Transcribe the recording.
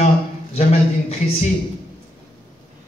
جمال الدين الدخيسي.